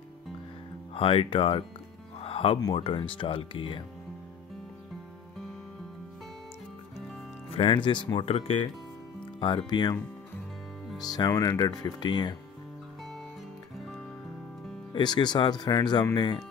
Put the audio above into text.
High torque hub motor install की है। Friends, इस मोटर के RPM 750 हैं। इसके साथ फ्रेंड्स हमने